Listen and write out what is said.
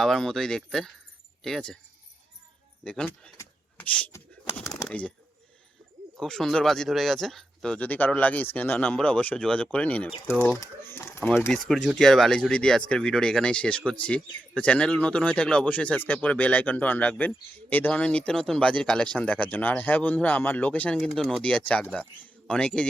বাবার মতোই দেখতে, ঠিক আছে। দেখুন এই যে খুব সুন্দর বাজি ধরে গেছে। তো যদি কারোর লাগে স্ক্রিনে দেওয়া নম্বরে অবশ্যই যোগাযোগ করে নিয়ে নেবে। তো আমার বিস্কুট ঝুটি আর বালি ঝুটি দিয়ে আজকের ভিডিওটি এখানেই শেষ করছি। তো চ্যানেল নতুন হয়ে থাকলে অবশ্যই সাবস্ক্রাইব করে বেল আইকনটা অন রাখবেন এই ধরনের নিত্য নতুন বাজির কালেকশন দেখার জন্য। আর হ্যাঁ বন্ধুরা, আমার লোকেশন কিন্তু নদিয়ার চাকদা। অনেকেই।